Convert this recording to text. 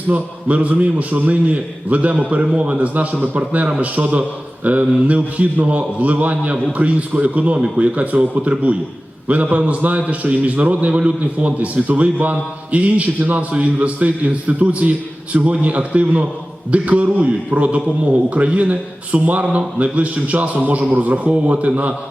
Ми розуміємо, що нині ведемо перемовини з нашими партнерами щодо необхідного вливання в українську економіку, яка цього потребує. Ви, напевно, знаєте, що і Міжнародний валютний фонд, і Світовий банк, і інші фінансові інституції сьогодні активно декларують про допомогу України. Сумарно найближчим часом можемо розраховувати на